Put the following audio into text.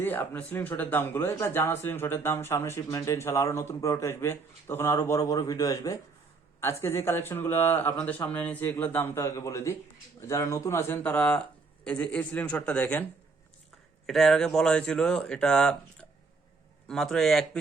আপনার স্লিং শটের দামগুলো, এটা জানা স্লিং শটের দাম। সামনে শিপমেন্টে ইনশাল্লাহ আরো নতুন প্রোডাক্ট আসবে, তখন আরো বড় বড় ভিডিও আসবে। আজকে যে কালেকশনগুলো আপনাদের সামনে এনেছি এগুলোর দামটা আগে বলে দিই। যারা নতুন আছেন তারা এই যে এই স্লিং শটটা দেখেন, এটা এর আগে বলা হয়েছিল, এটা মাত্র এই এক পিস।